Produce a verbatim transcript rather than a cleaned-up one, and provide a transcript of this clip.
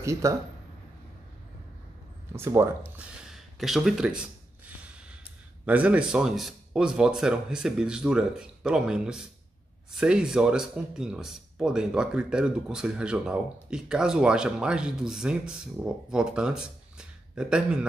Aqui, tá? Vamos embora. Questão vinte e três. Nas eleições, os votos serão recebidos durante, pelo menos, seis horas contínuas, podendo, a critério do Conselho Regional, e caso haja mais de duzentos votantes, determinar.